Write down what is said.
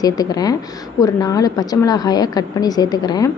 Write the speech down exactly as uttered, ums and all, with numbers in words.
சேர்த்துக்கிறேன். ஒரு நாலு பச்சை மிளகாயை கட் பண்ணி சேர்த்துக்கிறேன்.